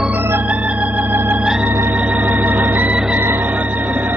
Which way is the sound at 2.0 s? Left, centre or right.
Right.